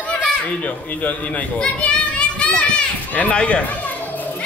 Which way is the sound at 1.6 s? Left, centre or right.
Left.